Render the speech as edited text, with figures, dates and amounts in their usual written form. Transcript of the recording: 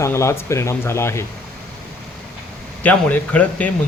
चांगलाच परिणाम झाला आहे. त्यामुळे खळद ते.